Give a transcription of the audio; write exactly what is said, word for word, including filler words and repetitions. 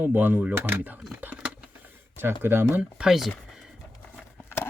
모아놓으려고 합니다. 일단. 자, 그 다음은 파이즈.